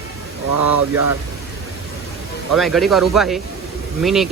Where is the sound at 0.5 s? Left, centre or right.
Right.